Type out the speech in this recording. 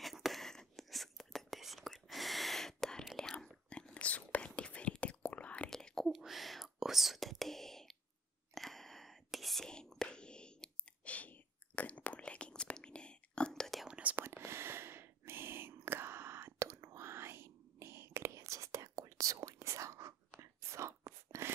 Nu sunt atât de sigur. Dar le am în super diferite culoarele cu 100 de design pe ei și când pun leggings pe mine, întotdeauna spun: Menga, tu nu ai negri acestea culțuni sau socks.